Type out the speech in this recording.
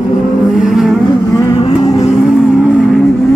(no speech)